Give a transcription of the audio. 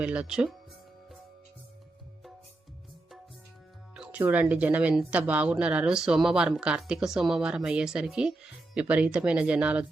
వెళ్ళొచ్చు. చూడండి జనం ఎంత బాగున్నారు. ఆ రోజు సోమవారం, కార్తీక సోమవారం అయ్యేసరికి విపరీతమైన జనాలు.